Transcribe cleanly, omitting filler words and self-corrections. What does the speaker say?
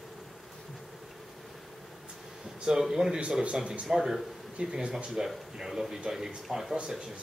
So you want to do sort of something smarter, keeping as much of that, you know, lovely di-Higgs pi cross-section as